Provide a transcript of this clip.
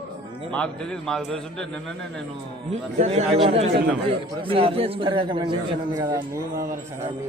మాకు తెలియదు, మాకు తెలుసుంటే నిన్ననే నేను రికమెండేషన్ ఉంది కదా, మేము.